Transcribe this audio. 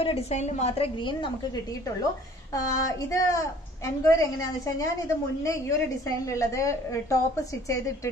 ഒരു ഡിസൈനിൽ മാത്രമേ ഗ്രീൻ നമുക്ക് കിട്ടിയിട്ടുള്ളൂ. ഇത് എൻക്വയറി എങ്ങനെയാണെന്ന് വെച്ചാൽ ഞാൻ ഇത് മുന്നേ ഈ ഒരു ഡിസൈനിലുള്ളത് ടോപ്പ് സ്റ്റിച്ച് ചെയ്തിട്ട്.